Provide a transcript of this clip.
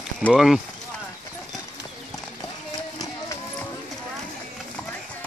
Morgen.